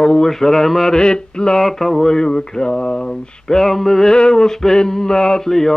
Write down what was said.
Góður svaraði mær illa tann víði krans, bað meg vev og spinna til.